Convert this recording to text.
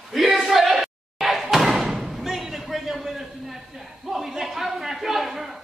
You gonna try that? Made an agreement with us and that's that. We let you back in the house.